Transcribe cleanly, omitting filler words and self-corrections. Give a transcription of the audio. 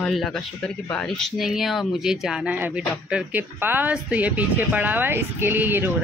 अल्लाह का शुक्र कि बारिश नहीं है और मुझे जाना है अभी डॉक्टर के पास। तो ये पीछे पड़ा हुआ है, इसके लिए ये रो रहा।